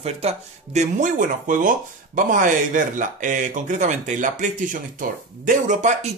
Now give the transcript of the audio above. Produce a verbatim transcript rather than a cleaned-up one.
Oferta de muy buenos juegos. Vamos a verla eh, concretamente en la PlayStation Store de Europa y